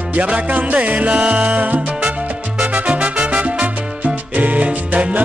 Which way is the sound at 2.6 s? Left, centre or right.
Right.